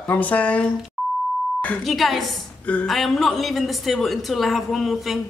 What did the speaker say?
You know what I'm saying? You guys, I am not leaving this table until I have one more thing.